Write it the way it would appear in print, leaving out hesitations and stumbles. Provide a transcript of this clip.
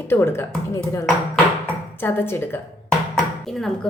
ഇട്ട് കൊടുക്കാം. ഇനി ഇതിനൊന്ന് നമുക്ക് ചതച്ചെടുക്കാം. ഇനി നമുക്ക്